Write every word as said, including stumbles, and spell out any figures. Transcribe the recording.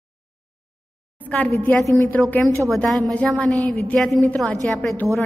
નમસ્કાર વિદ્યાર્થી મિત્રો, કેમ છો બધા? મજામાં ને? વિદ્યાર્થી મિત્રો, આજે આપણે ધોરણ